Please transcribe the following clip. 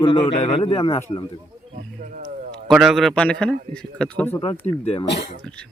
বললো ড্রাইভারে, দিয়ে আমি আসলাম তখন। ক টাকা করে পান এখানে কাজ করে? 600 টাকা টিপ দেয় আমাদের। আচ্ছা।